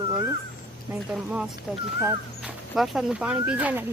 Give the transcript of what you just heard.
ઓલું, નહીંતર મસ્ત હજી થાત. વરસાદનું પાણી પી જાય ને.